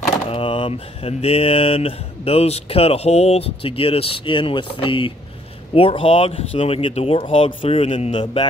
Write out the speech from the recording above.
And then those cut a hole to get us in with the Warthog, so then we can get the Warthog through, and then the back